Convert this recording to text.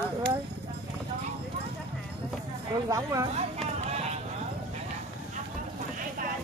Đường rộng mà.